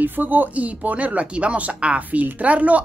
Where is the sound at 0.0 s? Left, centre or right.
Right.